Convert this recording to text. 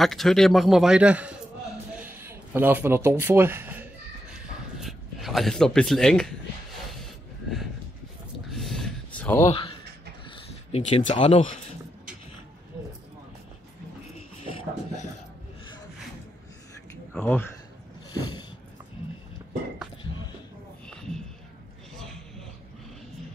Jagdhütte machen wir weiter. Dann laufen wir noch da vor. Alles noch ein bisschen eng. So, den kennt's auch noch. Genau.